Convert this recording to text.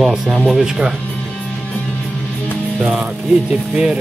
Классная музычка. Так, и теперь.